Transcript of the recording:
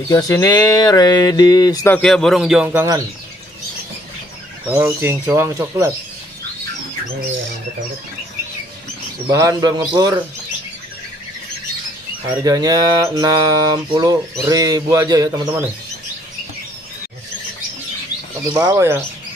Di kios ini ready stock ya burung jongkangan. Kalau cincong coklat. Ini yang rambut-rambut. Bahan belum ngepur. Harganya 60.000 aja ya teman-teman ya. Sampai bawah ya.